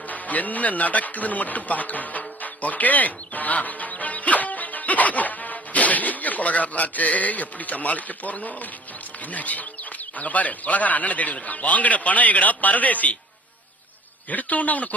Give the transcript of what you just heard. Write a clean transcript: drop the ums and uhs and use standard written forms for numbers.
என்ன நடக்குதுன்னு மட்டும் பார்க்கணும். ஓகே? பெரிய கொலகாரனாச்சே, எப்படி சமாளிக்க போறனோ? என்னாச்சு? அங்க பாரு, கொலகாரன் அண்ணனை தேடி வந்திருக்கான். வாங்கின பணம் எங்கடா பரதேசி? எடுத்தோன்னு அவனுக்கு.